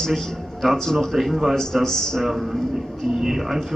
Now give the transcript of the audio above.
Dazu noch der Hinweis, dass die Einführung